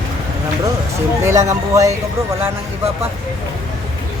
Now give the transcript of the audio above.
Ano bro, simple lang ang buhay ko bro, wala nang iba pa.